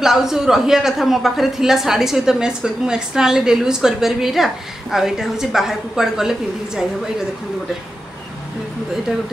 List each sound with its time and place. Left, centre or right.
0.0 s a woman's voice: centre